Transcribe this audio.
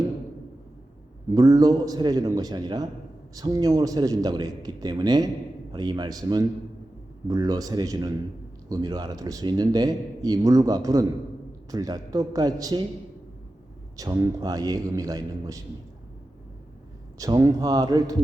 물로 세례주는 것이 아니라 성령으로 세례준다고 그랬기 때문에 바로 이 말씀은 물로 세례주는 의미로 알아들을 수 있는데, 이 물과 불은 둘 다 똑같이 정화의 의미가 있는 것입니다. 정화를 통해.